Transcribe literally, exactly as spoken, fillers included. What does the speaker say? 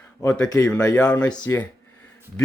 Отакий в наявності.